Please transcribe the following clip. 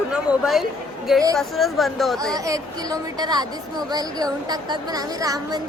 पूर्ण mobile gate पासूनच बंद होते. 1 किलोमीटर आधीच मोबाईल घेऊन टाकतात, पण आम्ही राम मंदिर.